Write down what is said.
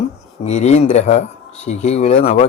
ഗിരീന്ദ്രഃ ശിഖികുല.